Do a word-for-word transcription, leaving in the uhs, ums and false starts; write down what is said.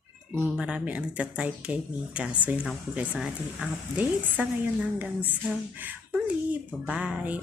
Marami ang nagtatype kay Mika. So yun lang po guys ang ating update sa ngayon hanggang sa muli. Bye-bye!